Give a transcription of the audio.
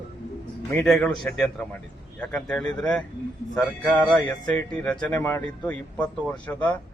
ಮೀಡಿಯಾಗಳು ಷಡ್ಯಂತ್ರ ಮಾಡಿದ್ದು. ಯಾಕಂತ ಹೇಳಿದರೆ, ಸರ್ಕಾರ SIT ರಚನೆ ಮಾಡಿದ್ದು 20 ವರ್ಷದ.